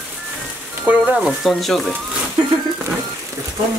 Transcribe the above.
これ俺らの布団にしようぜ。布団。